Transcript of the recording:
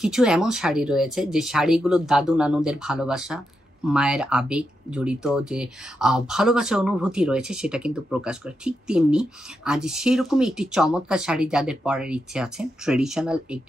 কিছু এমন শাড়ি রয়েছে যে শাড়িগুলো দাদু নানুদের ভালোবাসা, মায়ের আবেগ জড়িত যে ভালোবাসা অনুভূতি রয়েছে সেটা কিন্তু প্রকাশ করে। ঠিক তেমনি আজ সেরকমই একটি চমৎকার শাড়ি যাদের পরার ইচ্ছে আছে, ট্রেডিশনাল একটি।